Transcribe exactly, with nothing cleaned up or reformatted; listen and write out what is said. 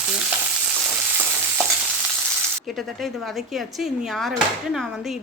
கிட்டத்தட்ட இது வதக்கியாச்சு. இனி ஆற விட்டுட்டு நான் வந்து.